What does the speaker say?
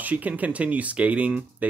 She can continue skating.